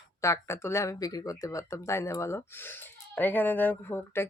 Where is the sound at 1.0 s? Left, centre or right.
Left.